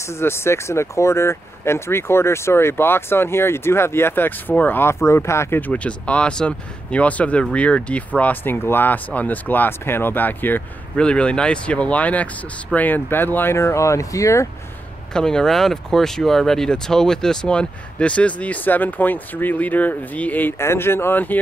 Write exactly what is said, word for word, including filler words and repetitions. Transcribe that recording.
This is a six and a quarter and three quarter, sorry, box on here. You do have the F X four off-road package, which is awesome. You also have the rear defrosting glass on this glass panel back here. Really, really nice. You have a Line-X spray and bed liner on here. Coming around, of course, you are ready to tow with this one. This is the seven point three liter V eight engine on here.